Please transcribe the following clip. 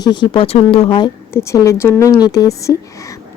কি পছন্দ হয়। তো ছেলের জন্যই নিতে এসেছি।